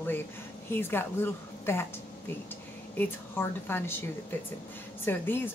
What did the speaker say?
Believe he's got little fat feet. It's hard to find a shoe that fits him. So these